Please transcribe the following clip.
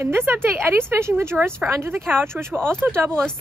In this update, Eddie's finishing the drawers for under the couch, which will also double as